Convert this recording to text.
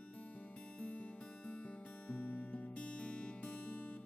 (no speech)